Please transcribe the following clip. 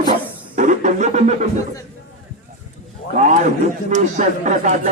अरे बल्ले बल्ले बल्ले, काय हुकमी षटक काढलं.